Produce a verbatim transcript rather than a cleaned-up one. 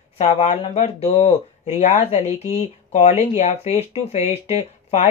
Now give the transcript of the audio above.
सवाल नंबर दो, रियाज अली की कॉलिंग या face to face.